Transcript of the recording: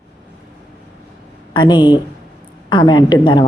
అని ఆమె అంటుందన్నమాట.